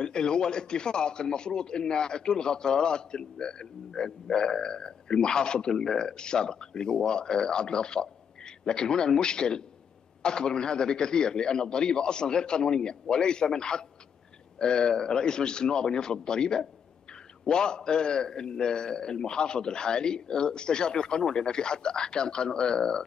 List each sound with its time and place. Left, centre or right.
0.0 s speech: left